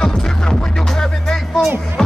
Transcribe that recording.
Different when you having a fool.